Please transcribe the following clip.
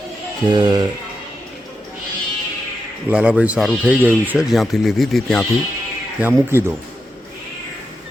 કે લાલાભાઈ, સારું થઈ ગયું છે, જ્યાંથી લીધી હતી ત્યાંથી ત્યાં મૂકી દો.